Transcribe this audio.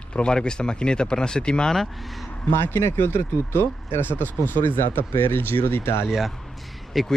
Provare questa macchinetta per una settimana, macchina che oltretutto era stata sponsorizzata per il Giro d'Italia e